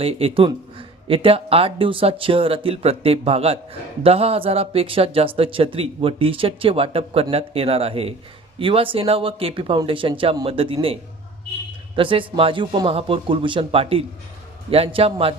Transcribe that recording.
येथून येत्या 8 दिवसात शहरातील प्रत्येक भागात 10,000पेक्षा जास्त छत्री व टी शर्टचे वाटप करण्यात येणार आहे. युवा सेना व केपी फाउंडेशनच्या मदतीने तसेच माजी उपमहापौर कुलभूषण पाटील यांच्या.